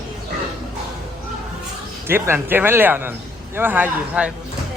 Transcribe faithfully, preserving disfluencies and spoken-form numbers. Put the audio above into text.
เก็บนั่นเก็บมันแล้วนั่นอย่ามาหายืนไทย